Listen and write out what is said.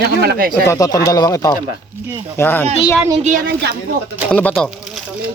Ito, itong dalawang ito. Yan. Hindi yan ang jumbo. Ano ba to?